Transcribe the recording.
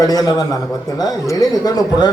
ಏನದ ನನಗೆ ಗೊತ್ತಿಲ್ಲ. ಹೇಳಿ ಈ ಕಡೆ ಪುರಾಣ.